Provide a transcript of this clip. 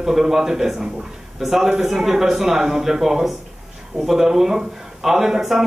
Подарувати писанку. Писали писанки персонально для когось у подарунок, але так само.